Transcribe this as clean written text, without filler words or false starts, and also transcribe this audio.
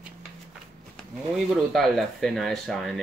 Muy brutal la escena esa en